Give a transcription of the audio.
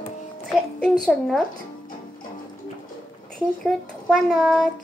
Une seule note. Puis que trois notes.